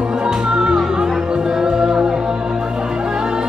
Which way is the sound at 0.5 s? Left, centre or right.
Right.